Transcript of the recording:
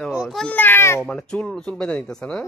ও মানে চুল চুল বেঁধে নিতেছে না?